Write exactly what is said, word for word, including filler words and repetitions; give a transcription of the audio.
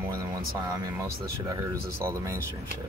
More than one song. I mean, most of the shit I heard is just all the mainstream shit.